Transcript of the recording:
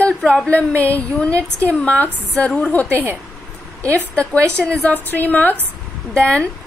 Problem में units के marks जरूर होते हैं। If the question is of 3 marks, then